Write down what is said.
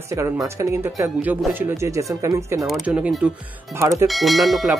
কারণ মাঝখানে কিন্তু একটা গুজব উঠেছিল যে জেসন কামিংসকে নেওয়ার জন্য কিন্তু ভারতের অন্যান্য ক্লাব।